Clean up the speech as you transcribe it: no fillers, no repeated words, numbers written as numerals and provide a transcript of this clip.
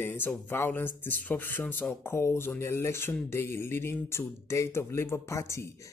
Of violence disruptions occurs on the election day leading to death of Labour Party.